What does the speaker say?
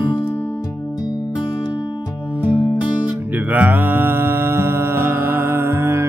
Divine.